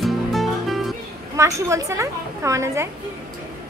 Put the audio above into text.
মাসি বলছে না খাওয়ানো যায়।